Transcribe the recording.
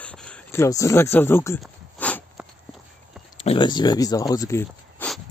Ich glaube, es ist langsam dunkel. Ich weiß nicht mehr, wie es nach Hause geht.